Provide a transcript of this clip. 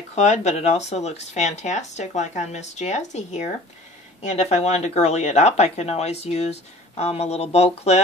Could, but it also looks fantastic like on Miss Jazzy here. And if I wanted to girly it up, I can always use a little bow clip.